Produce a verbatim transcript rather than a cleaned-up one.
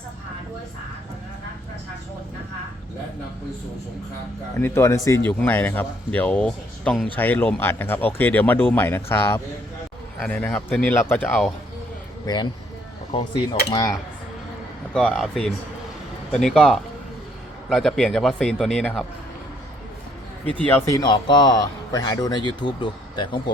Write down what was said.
สภาด้วยสาธารณรัฐประชาชนนะคะ และนำไปสู่สงครามกลาง อันนี้ตัวนั้นซีลอยู่ข้างในนะครับ เดี๋ยวต้องใช้ลมอัดนะครับ โอเค เดี๋ยวมาดูใหม่นะครับ อันนี้นะครับทีนี้เราก็จะเอาแหวนประคองซีลออกมา แล้วก็เอาซีล ตัวนี้ก็เราจะเปลี่ยนเฉพาะซีลตัวนี้นะครับ วิธีเอาซีลออกก็ไปหาดูใน YouTube ดู แต่ของผม